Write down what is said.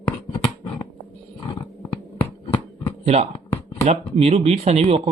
ఇలా మీరు బీట్స్ అనేవి.